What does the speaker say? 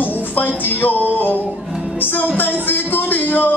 Fight yo. Sometimes e good yo.